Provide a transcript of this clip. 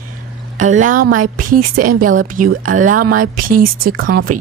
Allow my peace to envelop you. Allow my peace to comfort